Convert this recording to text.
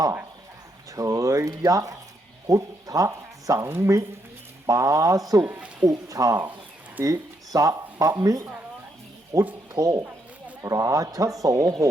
เฉยยะ พุทธสังมิ ปาสุอุชา อิสะปะมิ พุทโธ ราชโสโห